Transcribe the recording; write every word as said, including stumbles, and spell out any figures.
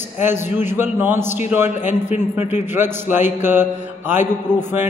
As usual, non-steroidal anti-inflammatory drugs like uh, ibuprofen.